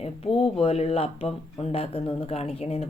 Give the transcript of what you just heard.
പൂ പോലുള്ള അപ്പം ഉണ്ടാക്കുന്നതൊന്ന് കാണിക്കണേന്ന്.